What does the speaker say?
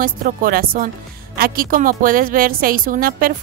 Nuestro corazón. Aquí, como puedes ver, se hizo una perforación.